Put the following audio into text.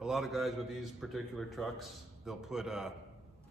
A lot of guys with these particular trucks, they'll put a